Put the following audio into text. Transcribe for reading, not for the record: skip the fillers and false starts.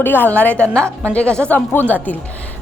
घालणार आहे त्यांना, म्हणजे कसं संपून जातील.